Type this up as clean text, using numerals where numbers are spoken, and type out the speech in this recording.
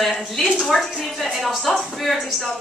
Het lint door te knippen en als dat gebeurd is, dan